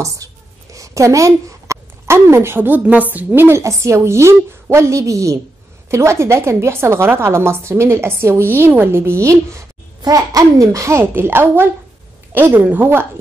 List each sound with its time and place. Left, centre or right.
0.2 s a sound: right
0.7 s a woman's voice: right
3.6 s a child's voice: right
10.0 s a child's voice: right